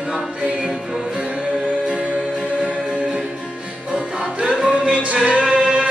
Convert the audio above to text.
Noapte înflorând. O Tată bun din cer.